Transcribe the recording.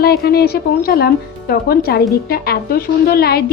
এখানে এসে পৌঁছালাম তখন চারিদিকটা এত সুন্দর লাইট।